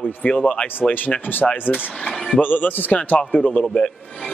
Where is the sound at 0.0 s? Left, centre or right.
Left.